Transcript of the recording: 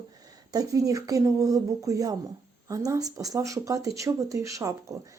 Так він їх кинув у глибоку яму, а нас послав шукати чоботи і шапку.